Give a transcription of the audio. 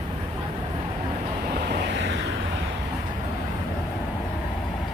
(no speech)